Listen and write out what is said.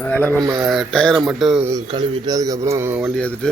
அதனால் நம்ம டயரை மட்டும் கழுவிட்டு அதுக்கப்புறம் வண்டி எடுத்துகிட்டு.